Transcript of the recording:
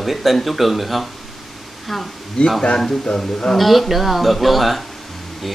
Viết tên chú Trường được không? Không. Viết tên chú Trường được không? Viết được không? Được luôn hả?